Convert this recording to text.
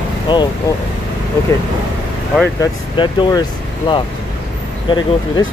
Oh, okay. All right, that door is locked. Got to go through this.